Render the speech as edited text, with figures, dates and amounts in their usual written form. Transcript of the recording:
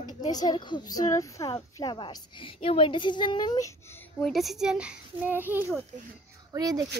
कितने सारे खूबसूरत फ्लावर्स। ये विंटर सीजन में ही होते हैं। और ये देखिए।